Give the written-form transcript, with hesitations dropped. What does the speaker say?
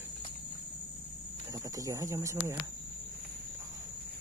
Kita dapat 3 aja Mas Bro ya.